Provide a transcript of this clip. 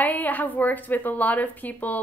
I have worked with a lot of people.